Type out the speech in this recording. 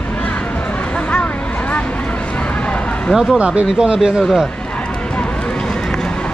爸爸，我要你要坐哪边？你坐那边对不对？